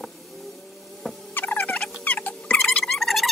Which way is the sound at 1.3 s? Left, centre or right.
Left.